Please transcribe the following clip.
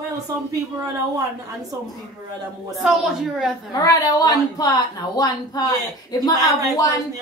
Well, some people rather one and some people rather more than one. So much you rather? I rather one partner, one partner. Yeah, if I have one,